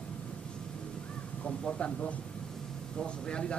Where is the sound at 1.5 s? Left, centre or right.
Left.